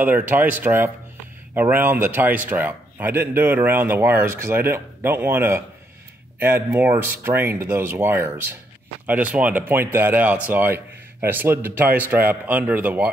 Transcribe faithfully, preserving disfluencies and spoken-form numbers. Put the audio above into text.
Another tie strap around the tie strap. I didn't do it around the wires because I didn't don't want to add more strain to those wires. I just wanted to point that out, so I, I slid the tie strap under the